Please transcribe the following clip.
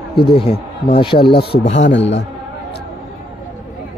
ये देखें माशाअल्लाह सुबहान अल्लाह।